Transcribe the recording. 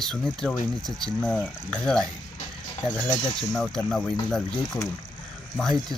सुनेत्रा वहिनीचं चिन्ह घड्याळ आहे. त्या घड्याळाच्या चिन्हावर त्यांना वहिनीला विजयी करून महायुतीचा.